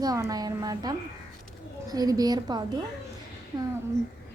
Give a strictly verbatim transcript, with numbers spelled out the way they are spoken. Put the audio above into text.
ఉన్నాయన్నమాట. ఇది బీరపాదు.